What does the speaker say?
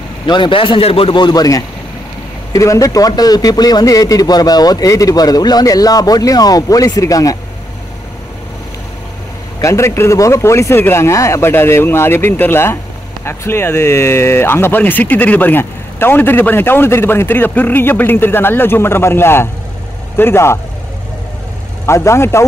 இங்க பாருங்க, பேசஞ்சர் போட்டு போகுது பாருங்க. இது வந்து டோட்டல் பீப்புளையும் வந்து ஏற்றிட்டு போகிறது. உள்ள வந்து எல்லா போட்லேயும் போலீஸ் இருக்காங்க. கண்டக்டர் இது போக போலீஸும் இருக்கிறாங்க. பட் அது உண்மை, அது எப்படின்னு தெரில. ஆக்சுவலி அது அங்கே பாருங்க, சிட்டி தெரியுது பாருங்க, டவுனு தெரியுது பாருங்க, டவுனு தெரியுது பாருங்க, தெரியுதா? பெரிய பில்டிங் தெரியுதா? நல்லா ஜூம் பண்றேன் பாருங்களேன், தெரியுதா? அதுதாங்க டவுன்.